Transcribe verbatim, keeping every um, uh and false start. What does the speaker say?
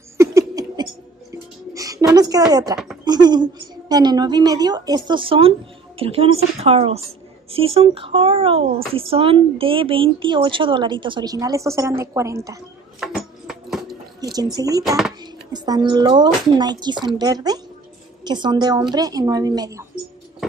No nos queda de otra. Vean, en nueve y medio, estos son, creo que van a ser Carl's. Sí, son Carl's. Y son de veintiocho dolaritos originales. Estos eran de cuarenta. Y aquí enseguida están los Nikes en verde, que son de hombre en nueve y medio.